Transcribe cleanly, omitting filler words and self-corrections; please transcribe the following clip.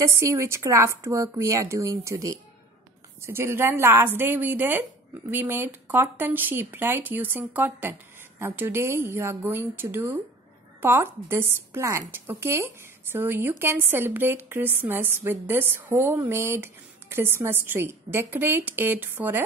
Us see which craft work we are doing today. So children, last day we made cotton sheep, right? Using cotton. Now today you are going to do pot this plant, okay? So you can celebrate Christmas with this homemade Christmas tree. Decorate it for a